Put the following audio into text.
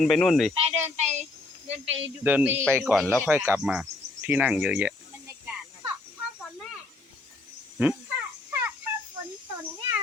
ไปนู่นดิ ไปเดินไปเดินไปดู เดินไปก่อนแล้วค่อยกลับมา ที่นั่งเยอะแยะ บรรยากาศ พ่อกับแม่ หึ ถ้าฝนตกเนี่ย